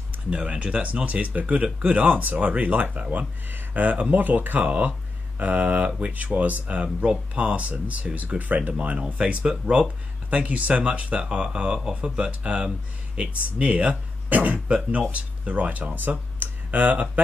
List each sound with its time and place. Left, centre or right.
0.3 s speech: right
10.3 s speech: right